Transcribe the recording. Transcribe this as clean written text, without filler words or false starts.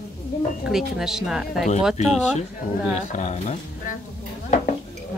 Klikneš na da je To je gotovo. Piće, ovde je hrana.